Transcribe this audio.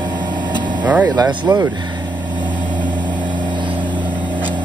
All right, last load.